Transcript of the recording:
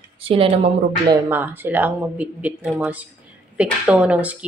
Sila na problema. Sila ang magbitbit ng mga epekto ng.